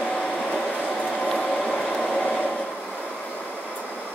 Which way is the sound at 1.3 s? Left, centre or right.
Centre.